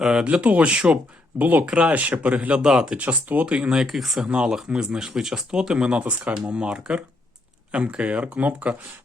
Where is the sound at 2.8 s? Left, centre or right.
Right.